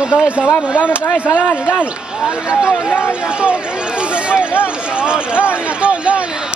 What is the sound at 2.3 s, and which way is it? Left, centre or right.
Speech, right.